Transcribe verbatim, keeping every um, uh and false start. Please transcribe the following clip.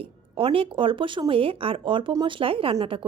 অনেক অল্প সময়ে আর অল্প মশলায় রান্নাটা।